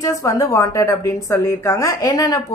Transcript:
Teachers வந்து wanted அப்படின்னு சொல்லியிருக்காங்க. என்னென்ன